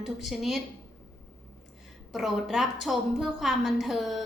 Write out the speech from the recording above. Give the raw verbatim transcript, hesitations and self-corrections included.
ทุกชนิด โปรดรับชมเพื่อความบันเทิง